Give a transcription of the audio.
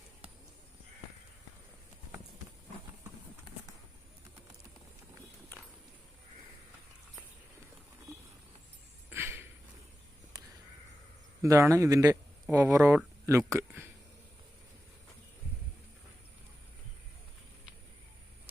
ഇതാണ് ഇതിന്റെ overall look.